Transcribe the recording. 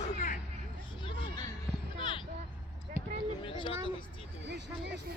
М'яча та не стійте.